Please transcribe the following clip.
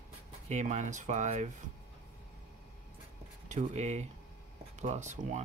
A minus 5, 2a plus 1.